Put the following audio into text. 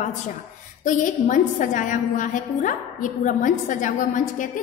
बादशाह। तो ये एक मंच सजाया हुआ है पूरा, ये पूरा मंच सजा हुआ, मंच कहते हैं।